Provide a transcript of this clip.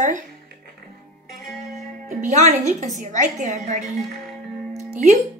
To be honest, you can see it right there, buddy. You.